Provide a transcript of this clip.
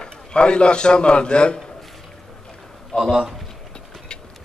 Hayırlı akşamlar diler. Allah.